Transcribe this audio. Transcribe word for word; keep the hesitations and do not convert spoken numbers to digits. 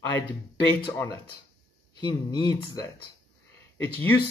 I'd bet on it. He needs that. It used